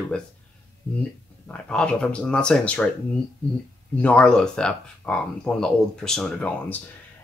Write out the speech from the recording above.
With, I apologize if I'm not saying this right, Nyarlathotep, one of the old Persona villains.